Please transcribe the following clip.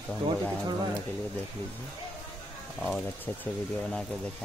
तो हम लोग आए हैं घूमने के लिए, देख लीजिए। और अच्छे अच्छे वीडियो बना के देखा।